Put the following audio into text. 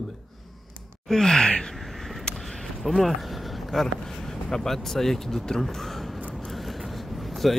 Ai. Vamos lá, cara. Acabado de sair aqui do trampo. Saí.